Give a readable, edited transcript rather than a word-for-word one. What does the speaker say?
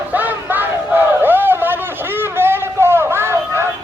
ఓ మనిషి మేలుకో.